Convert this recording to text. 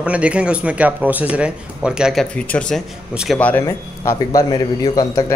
अपने देखेंगे उसमें क्या प्रोसेसर है और क्या क्या फीचर्स हैं उसके बारे में। आप एक बार मेरे वीडियो को अंत तक।